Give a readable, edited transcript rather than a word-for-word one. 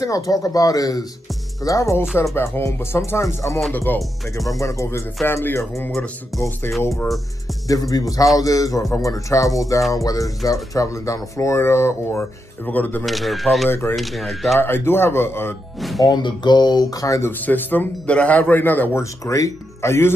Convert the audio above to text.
Thing I'll talk about is, because I have a whole setup at home, but sometimes I'm on the go. Like if I'm gonna go visit family or if I'm gonna go stay over different people's houses, or if I'm gonna travel down, whether it's traveling down to Florida or if I go to Dominican Republic or anything like that. I do have a on-the-go kind of system that I have right now that works great. I use